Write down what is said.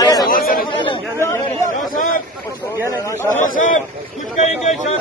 कुछ कहेंगे?